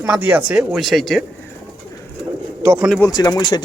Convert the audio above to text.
মাদি আছে ওই সাইডে, তখনই বলছিলাম ওই সাইডে।